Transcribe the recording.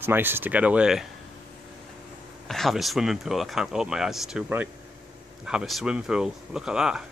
It's nice just to get away and have a swimming pool. I can't open my eyes, it's too bright. And have a swimming pool. Look at that.